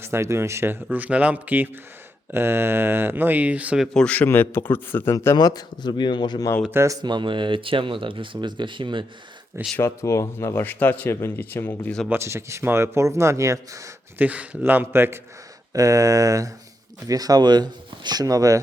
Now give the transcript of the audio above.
Znajdują się różne lampki. No i sobie poruszymy pokrótce ten temat. Zrobimy może mały test. Mamy ciemno, także sobie zgasimy światło na warsztacie. Będziecie mogli zobaczyć jakieś małe porównanie tych lampek. Wjechały trzy nowe.